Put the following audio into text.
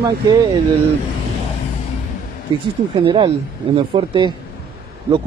Que existe un general en el fuerte.